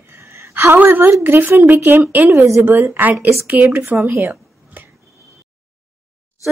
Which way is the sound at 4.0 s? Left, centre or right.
Right.